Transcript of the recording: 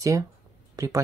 Все.